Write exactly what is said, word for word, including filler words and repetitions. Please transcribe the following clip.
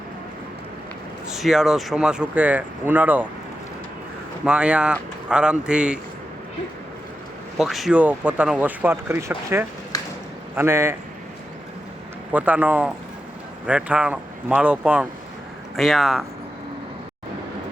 શિયાળો, ચોમાસું કે ઉનાળોમાં અહીંયા આરામથી પક્ષીઓ પોતાનો વસવાટ કરી શકશે અને પોતાનો રહેઠાણ માળો પણ અહીંયા.